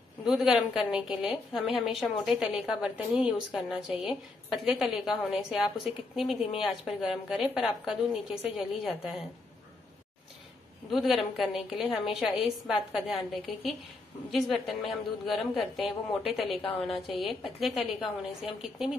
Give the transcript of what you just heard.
दूध गर्म करने के लिए हमें हमेशा मोटे तले का बर्तन ही यूज़ करना चाहिए। पतले तले का होने से आप उसे कितनी भी धीमी आंच पर गर्म करें पर आपका दूध नीचे से जल ही जाता है। दूध गर्म करने के लिए हमेशा इस बात का ध्यान रखें कि जिस बर्तन में हम दूध गर्म करते हैं वो मोटे तले का होना चाहिए। पतले तले का होने से हम कितनी भी